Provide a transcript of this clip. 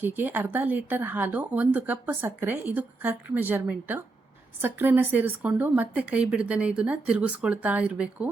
ಅರ್ಧ ಲೀಟರ್ ಹಾಲು, 1 ಕಪ್ ಸಕ್ಕರೆ, ಇದು ಕರೆಕ್ಟ್ ಮೆಜರ್ಮೆಂಟ್. ಸಕ್ಕರೆನ ಸೇರಿಸ್ಕೊಂಡು ಮತ್ತೆ ಕೈ ಬಿಡ್ದೇ ಇದನ್ನ ತಿರುಗಿಸ್ಕೊಳ್ತಾ ಇರಬೇಕು.